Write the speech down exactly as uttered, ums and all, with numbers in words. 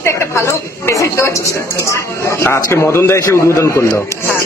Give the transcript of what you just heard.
একটা ভালো মেসেজ দেওয়ার চেষ্টা করেছি। আজকে মদন দা এসে উদ্বোধন করলো। হ্যাঁ।